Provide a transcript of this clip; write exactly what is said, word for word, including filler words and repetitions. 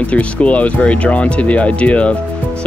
Through school, I was very drawn to the idea of